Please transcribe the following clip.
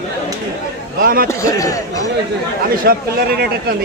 বাম হাতি শরীফুল। আমি সব প্লেয়ারের এটা টানি।